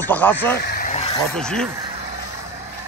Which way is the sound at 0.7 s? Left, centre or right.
Left.